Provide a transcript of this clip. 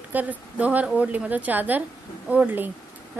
कर दोहर ओढ़ ली, मतलब चादर ओढ़ ली।